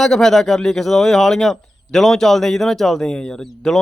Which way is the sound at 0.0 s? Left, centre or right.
Centre.